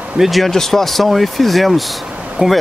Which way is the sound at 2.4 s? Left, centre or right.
Centre.